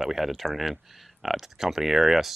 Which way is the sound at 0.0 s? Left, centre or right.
Centre.